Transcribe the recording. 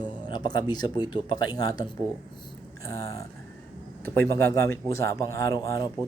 Napakabisa po ito, pakaingatan po. Ito po ay magagamit po sa pang araw-araw po.